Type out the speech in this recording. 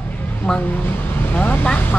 Mừng nửa bát.